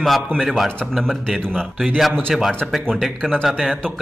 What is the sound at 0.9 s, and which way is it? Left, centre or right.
Speech, centre.